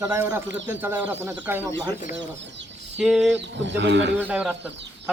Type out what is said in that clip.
Driver असला तर त्यांचा ड्रायव्हर असतो, नाही तर कायम आपला हरच्या ड्रायव्हर असतो. हे तुमच्या बैलगाडीवर ड्रायव्हर असतात.